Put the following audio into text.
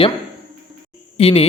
ഇനി.